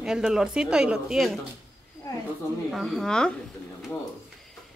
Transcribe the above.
El dolorcito ahí lo tiene. Ajá.